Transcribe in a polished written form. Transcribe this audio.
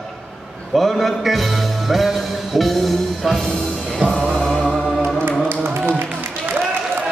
Kena get back home.